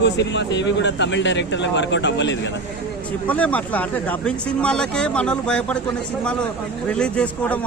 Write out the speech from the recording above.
Cinemas ఏవి కూడా తమిళ డైరెక్టర్లకు work out అవ్వలేదు కదా. చెప్పలేము అట్లా. అంటే డబ్బింగ్ సినిమాలకే మనోళ్ళు భయపడి కొన్ని సినిమాలు రిలీజ్ చేసుకోవడం.